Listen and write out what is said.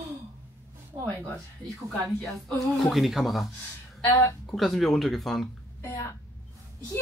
Oh mein Gott, ich gucke gar nicht erst. Oh. Guck in die Kamera. Guck, da sind wir runtergefahren. Ja.